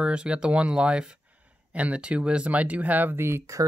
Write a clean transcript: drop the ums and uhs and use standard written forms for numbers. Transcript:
We got the 1 Life and the 2 Wisdom. I do have the